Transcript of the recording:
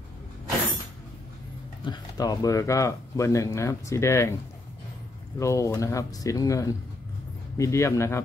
ต่อเบอร์ก็เบอร์1นะครับ สีแดง low นะครับ สีน้ำเงิน medium นะครับ